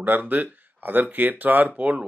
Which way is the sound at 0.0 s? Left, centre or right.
Right.